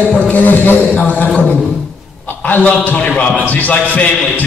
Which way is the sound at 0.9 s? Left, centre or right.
Left.